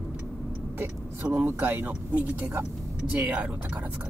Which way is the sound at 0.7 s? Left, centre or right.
Right.